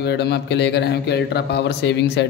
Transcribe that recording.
Video में आपके लेकर आया हूँ कि ultra power saving set.